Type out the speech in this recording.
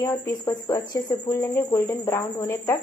और पीस को इसको अच्छे से भून लेंगे गोल्डन ब्राउन होने तक।